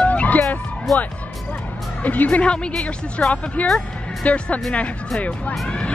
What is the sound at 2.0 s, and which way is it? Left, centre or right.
Music, left.